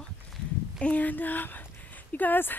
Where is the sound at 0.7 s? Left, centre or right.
Centre.